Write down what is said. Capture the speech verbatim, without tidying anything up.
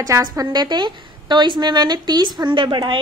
पचास फंदे थे, तो इसमें मैंने तीस फंदे बढ़ाए।